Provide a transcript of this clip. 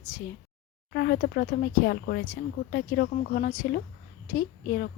আপনারা হয়তো প্রথমে খেয়াল করেছেন গুড়টা কীরকম ঘন ছিল, ঠিক এরকম।